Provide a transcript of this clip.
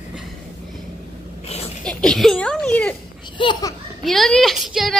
You don't need to show.